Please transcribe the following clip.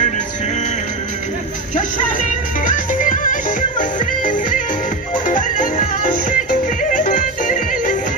Köşenin gözyaşımı silsin, ölene aşık bir de dirilsin.